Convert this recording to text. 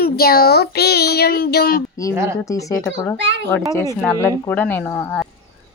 ఈ వీడియో తీసేటప్పుడు వాడు చేసిన అల్లరి కూడా నేను.